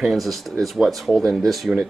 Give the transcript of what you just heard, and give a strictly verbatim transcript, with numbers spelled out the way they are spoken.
Pins is, is what's holding this unit.